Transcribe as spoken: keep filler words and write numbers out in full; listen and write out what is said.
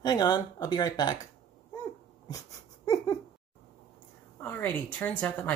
Hang on, I'll be right back. Alrighty, turns out that my